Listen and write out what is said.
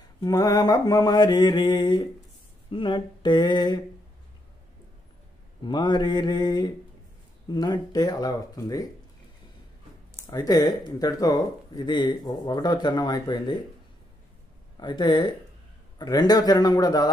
మా మరి రి నట్టే మరి రి నట్టే అలా వస్తుంది. అయితే ఇంతటితో ఇది ఒకటో చరణం అయిపోయింది. అయితే రెండవ చరణం కూడా దాదాపు.